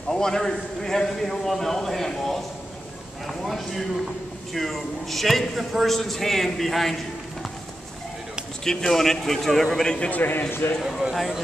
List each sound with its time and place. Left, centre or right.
0.1 s a man's voice: centre
3.4 s a man's voice: centre
8.6 s a man's voice: centre
9.9 s a man's voice: left
10.8 s a man's voice: centre